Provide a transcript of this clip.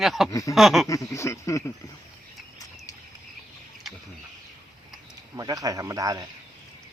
มันก็ไข่ธรรมดาแหละ